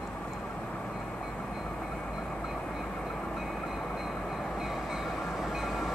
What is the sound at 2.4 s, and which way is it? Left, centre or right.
Train, centre.